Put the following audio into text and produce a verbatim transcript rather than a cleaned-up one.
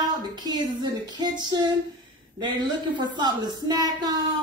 The kids is in the kitchen. They're looking for something to snack on.